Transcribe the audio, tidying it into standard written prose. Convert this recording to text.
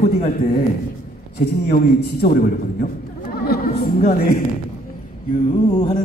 코딩할 때 재진이 형이 진짜 오래 걸렸거든요. 중간에 you 하는.